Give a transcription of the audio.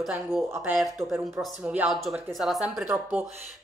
Tengo aperto per un prossimo viaggio perché sarà sempre troppo.